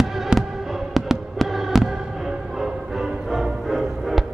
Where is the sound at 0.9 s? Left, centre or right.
Centre.